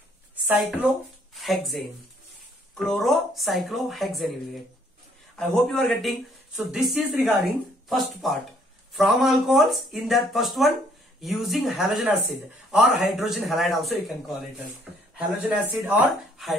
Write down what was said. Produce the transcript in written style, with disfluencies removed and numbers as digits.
Cyclohexane. Chlorocyclohexane you will get. I hope you are getting. So this is regarding first part. From alcohols, in that first one, using halogen acid or hydrogen halide also you can call it as halogen acid or